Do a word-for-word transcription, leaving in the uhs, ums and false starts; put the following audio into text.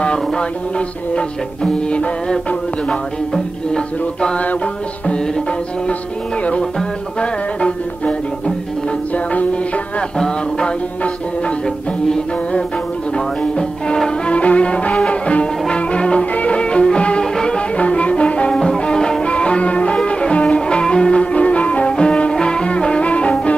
الرئيس شكلينا كل ماري تسرو طاوس فرقاسيس يروح غير البري نتساوي جاح الرئيس شكلينا كل ماري.